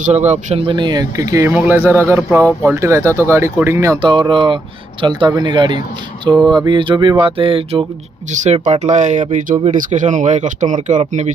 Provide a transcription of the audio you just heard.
दूसरा कोई ऑप्शन भी नहीं है, क्योंकि इमोबिलाइज़र अगर फॉल्टी रहता तो गाड़ी कोडिंग नहीं होता और चलता भी नहीं गाड़ी। तो अभी जो भी बात है, जो जिससे पार्ट लाया है, अभी जो भी डिस्कशन हुआ है कस्टमर के और अपने बीच।